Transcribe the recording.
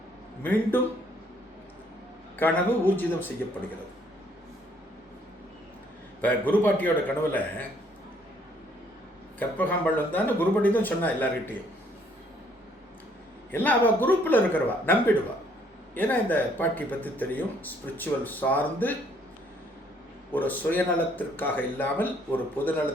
மீண்டும் கனவு ஊர்ஜிதம் செய்யப்படுகிறது. இப்போ குருபாட்டியோட கனவுல கற்பகாம்பாள் வந்தான்னு குருபாட்டி தான் சொன்னா எல்லார்கிட்டையும். எல்லாம் அவள் குரூப்பில் இருக்கிறவா நம்பிடுவா. ஏன்னா இந்த பாட்டி பற்றி தெரியும், ஸ்பிரிச்சுவல் சார்ந்து ஒரு சுயநலத்திற்காக இல்லாமல் ஒரு பொதுநல.